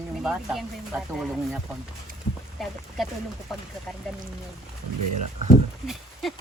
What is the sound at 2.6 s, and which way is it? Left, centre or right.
Speech, centre.